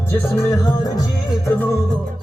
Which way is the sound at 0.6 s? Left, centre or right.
Left.